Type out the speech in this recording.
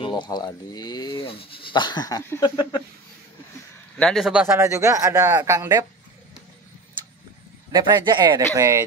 Astagfirullahaladzim. Dan di sebelah sana juga ada Kang Dep. Dep Reja, Dep.